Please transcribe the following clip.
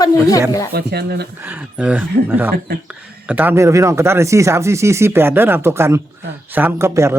ปวดแขน ปวดแขนเลยนะ เออ นะครับ ก็ตามนี้แหละพี่น้อง ก็ตัดให้ 43 44 48 เด้อนะครับ ตัวกัน ค่ะ 3 กับ 8